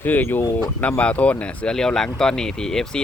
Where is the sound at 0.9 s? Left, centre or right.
Centre.